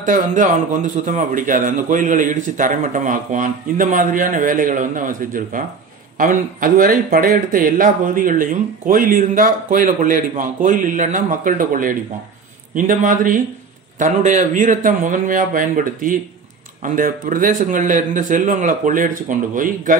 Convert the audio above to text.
வந்து அவனுக்கு வந்து சுத்தமாக பிடிக்காது. அந்த கோயில்களை இடித்து தரைமட்டமாக்குவான். இந்த மாதிரியான வேலைகளை வந்து அவன் செஞ்சிருக்கான். அவன் அதுவரை படையெடுத்த எல்லா பகுதிகளிலையும் கோயில் இருந்தால் கோயிலை கொள்ளையடிப்பான், கோயில் இல்லைன்னா மக்கள்கிட்ட கொள்ளையடிப்பான். இந்த மாதிரி தன்னுடைய வீரத்தை முதன்மையாக பயன்படுத்தி அந்த பிரதேசங்களில் இருந்த செல்வங்களை கொள்ளையடிச்சு கொண்டு போய்.